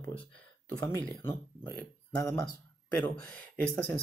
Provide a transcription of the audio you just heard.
Pues tu familia, ¿no? Nada más. Pero esta sensación